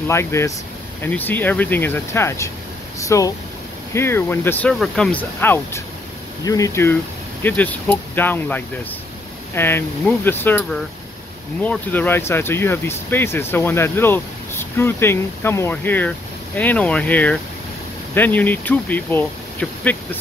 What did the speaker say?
Like this, and you see everything is attached. So here, when the server comes out, you need to get this hook down like this and move the server more to the right side so you have these spaces. So when that little screw thing come over here and over here, then you need two people to pick the